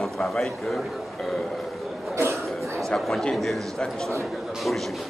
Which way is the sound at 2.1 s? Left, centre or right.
Right.